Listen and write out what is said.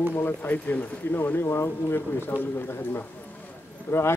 मलाई थाहै थिएन, किनभने उहाँ उमेरको हिसाबले गर्दाखेरिमा। र।